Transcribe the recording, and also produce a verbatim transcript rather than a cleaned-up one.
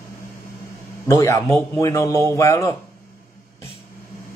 ដោយអាមកមួយនៅ Lowell។